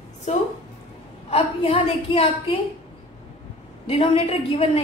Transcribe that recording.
सो अब यहाँ देखिए आपके डिनोमिनेटर गिवन नहीं।